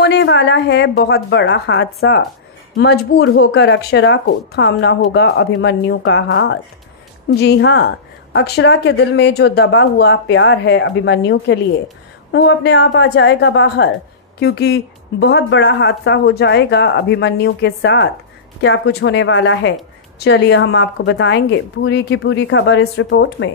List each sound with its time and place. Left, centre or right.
0.0 s a woman's voice: left
7.3 s a woman's voice: left